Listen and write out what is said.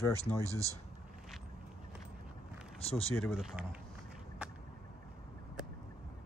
Adverse noises associated with the panel.